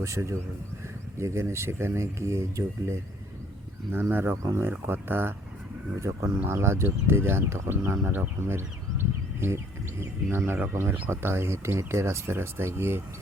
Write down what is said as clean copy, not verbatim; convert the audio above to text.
বসে জপুন। যেখানে সেখানে গিয়ে জপলে নানা রকমের কথা, যখন মালা জপতে যান তখন নানা রকমের কথা হয়, হেঁটে হেঁটে রাস্তায় রাস্তায় গিয়ে।